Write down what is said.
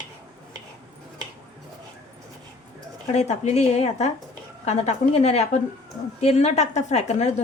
कढई तापलेली आहे, आता कांदा टाकून घेणार आहे आपण. तेल न टाकता फ्राय करणार आहे.